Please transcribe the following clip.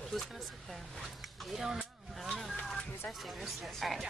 Who's gonna sit there? We don't know. I don't know. Here's our stickers. All right.